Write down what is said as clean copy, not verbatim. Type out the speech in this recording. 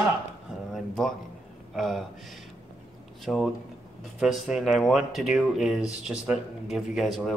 Stop! I'm vlogging. So the first thing I want to do is just give you guys a little.